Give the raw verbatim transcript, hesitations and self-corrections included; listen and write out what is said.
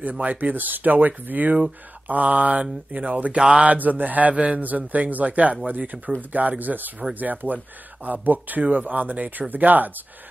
It might be the Stoic view on, you know, the gods and the heavens and things like that, and whether you can prove that God exists, for example, in uh, book two of On the Nature of the Gods.